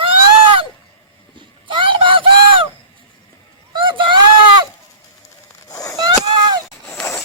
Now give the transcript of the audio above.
জান, জান বাঁচাও, ও জান, জান।